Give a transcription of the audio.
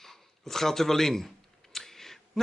Dat gaat er wel in.